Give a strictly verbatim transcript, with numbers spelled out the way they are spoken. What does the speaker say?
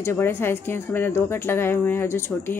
जो बड़े साइज़ की हैं उसको मैंने दो कट लगाए हुए हैं और जो छोटी है।